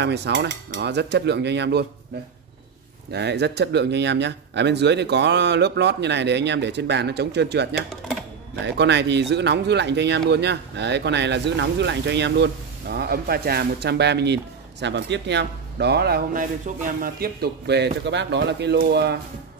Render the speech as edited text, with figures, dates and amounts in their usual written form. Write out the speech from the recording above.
36 này, đó, rất chất lượng cho anh em luôn. Đây. Đấy, rất chất lượng cho anh em nhé. Ở bên dưới thì có lớp lót như này để anh em để trên bàn nó chống trơn trượt nhá. Đấy, con này thì giữ nóng giữ lạnh cho anh em luôn nhá. Đấy, con này là giữ nóng giữ lạnh cho anh em luôn. Đó, ấm pha trà 130.000. Sản phẩm tiếp theo đó là hôm nay bên shop em tiếp tục về cho các bác, đó là cái lô.